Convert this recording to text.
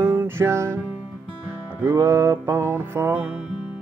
Moonshine. I grew up on a farm.